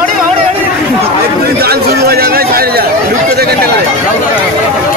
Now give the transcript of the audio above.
গান শুরু হয়ে যাবে, ছাড়ে যা, ঢুকতে সেকেন্ডে করে।